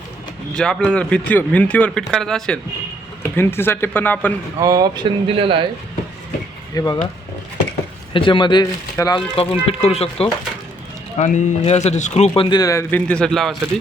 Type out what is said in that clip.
जे आपल्याला जर भिंतीवर फिट करायचं असेल तर भिंतीसाठी पण आपण ऑप्शन दिलेला आहे. हे बघा, ह्याच्यामध्ये ह्याला अजून आपण फिट करू शकतो आणि ह्यासाठी स्क्रू पण दिलेला आहे भिंतीसाठी लावायसाठी.